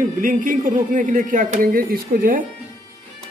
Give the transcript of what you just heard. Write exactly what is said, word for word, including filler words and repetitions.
Blinking को रोकने के लिए क्या करेंगे, इसको जो है।